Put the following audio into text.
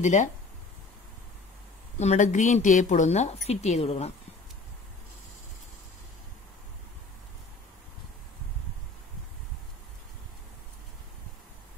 ഇതിൽ നമ്മുടെ green tape ഒന്ന് ഫിറ്റ് ചെയ്ത് കൊടുക്കണം.